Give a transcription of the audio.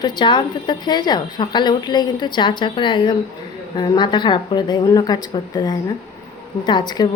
তো চা অন্তত খেয়ে যাও। সকালে উঠলেই কিন্তু চা চা করে একদম মাথা খারাপ করে দেয়, অন্য কাজ করতে দেয় না। কিন্তু আজকের।